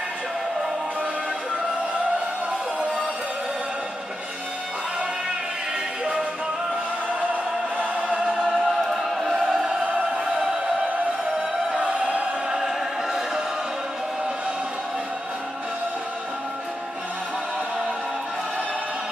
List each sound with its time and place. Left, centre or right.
7.7 s music: right
8.5 s music: centre
9.8 s music: right
10.4 s music: centre
11.7 s choir: right
12.5 s choir: centre